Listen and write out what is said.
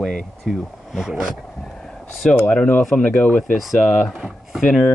Way to make it work. So I don't know if I'm gonna go with this thinner.